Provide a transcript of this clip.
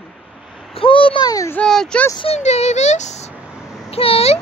Coal miners, Justin Davis, okay.